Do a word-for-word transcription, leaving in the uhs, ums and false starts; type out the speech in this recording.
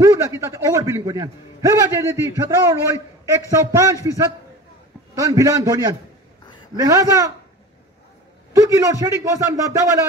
Lucky ताते over billing कोनियान हे वजह दी छतरा रोय एक सौ पाँच फीसद तन बिलान धोनियान। लिहाजा तू की लोड शेडिंग गोसान वापडा वाला।